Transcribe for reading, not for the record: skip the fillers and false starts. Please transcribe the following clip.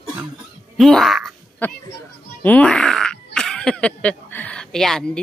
Mwah! Mwah! Ayan.